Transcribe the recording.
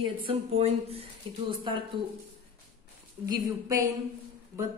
At some point it will start to give you pain, but